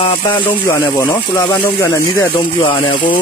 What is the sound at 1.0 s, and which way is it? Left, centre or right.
Speech, centre.